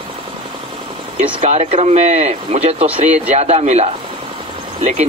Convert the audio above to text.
इस कार्यक्रम में मुझे तो श्रेय ज्यादा मिला, लेकिन।